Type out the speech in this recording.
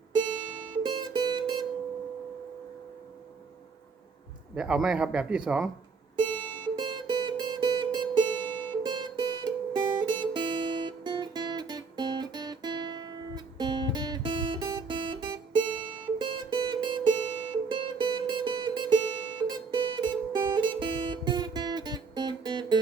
เดี๋ยวเอาไหมครับแบบที่สอง